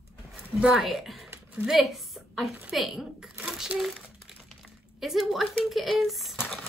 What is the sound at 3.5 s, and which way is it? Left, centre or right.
Crumpling, centre.